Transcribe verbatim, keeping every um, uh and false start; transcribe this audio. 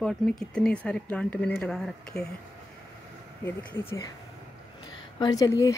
Pot में कितने सारे प्लांट मैंने लगा रखे हैं, ये देख लीजिए। और चलिए।